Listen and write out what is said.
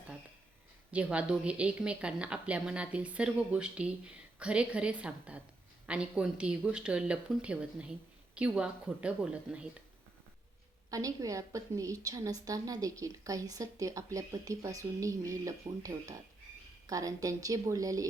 जेव्हा दोघे एकमेकांना आपल्या मनातील सर्व गोष्टी खरे खरे सांगतात आणि कोणतीही गोष्ट लपवून ठेवत नाहीत किंवा खोटं बोलत नाहीत. अनेक वेळा पत्नी इच्छा नसताना देखील काही सत्य आपल्या पतीपासून नेहमी लपवून ठेवतात, कारण त्यांचे बोललेले.